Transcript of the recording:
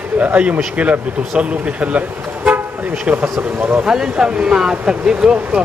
اي مشكلة بتوصل له بيحلها، اي مشكلة خاصة بالمرافق. هل انت مع التجديد له؟